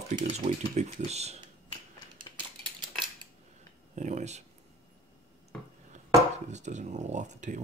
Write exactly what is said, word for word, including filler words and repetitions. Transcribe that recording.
Because it's way too big for this. Anyways, so this doesn't roll off the table.